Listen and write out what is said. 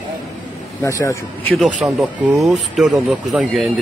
Məsəl üçün 2.99, 4.19-dan güya endirim.